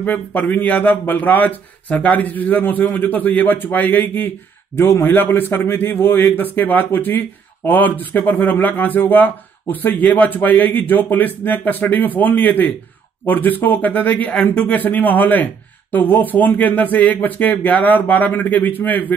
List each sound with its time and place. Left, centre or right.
0.0 s a man's voice: left